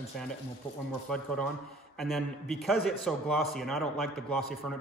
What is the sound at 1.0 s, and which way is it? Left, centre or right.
Speech, centre.